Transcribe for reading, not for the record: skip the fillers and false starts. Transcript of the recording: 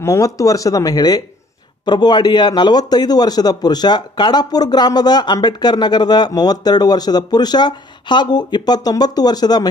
30 ವರ್ಷದ ಮಹಿಳೆ, ಪ್ರಭುವಾಡಿಯ 45 ವರ್ಷದ ಪುರುಷ, ಕಾಡಾಪುರ್ ಗ್ರಾಮದ ಅಂಬೇಡ್ಕರ್ ನಗರದ 32 ವರ್ಷದ ಪುರುಷ ಹಾಗೂ 29 ವರ್ಷದ.